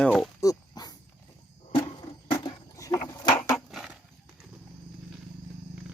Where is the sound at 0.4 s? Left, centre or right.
Centre.